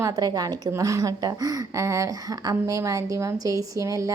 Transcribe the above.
മാത്രമേ കാണിക്കുന്നുള്ളൂ കേട്ടോ. അമ്മയും ആൻറ്റിയും ചേച്ചിയും.